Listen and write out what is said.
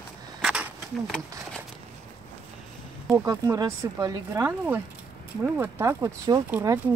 Ну вот. Как мы рассыпали гранулы, мы вот так вот все аккуратненько.